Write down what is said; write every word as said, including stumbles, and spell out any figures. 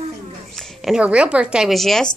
And her real birthday was yesterday.